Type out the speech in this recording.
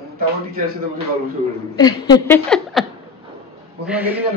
তারপর টিচারের সাথে বসে গল্প শুরু করে দিবি। প্রথমে গেলি কেন?